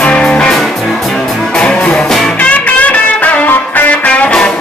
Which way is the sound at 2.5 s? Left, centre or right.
Left.